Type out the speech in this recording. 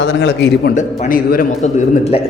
സാധനങ്ങളൊക്കെ ഇരിപ്പുണ്ട്. പണി ഇതുവരെ മൊത്തം തീർന്നിട്ടില്ല.